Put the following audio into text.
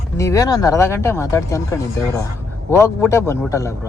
ನೀವೇನೋ ಒಂದು ಅರ್ಧ ಗಂಟೆ ಮಾತಾಡ್ತೀಯ ಅನ್ಕೊಂಡಿದ್ದೆ ಬ್ರೋ, ಹೋಗ್ಬಿಟ್ಟೆ ಬಂದ್ಬಿಟ್ಟಲ್ಲ ಬ್ರೋ.